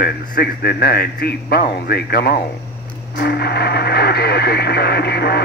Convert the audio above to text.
69 T-Bones, hey, come on.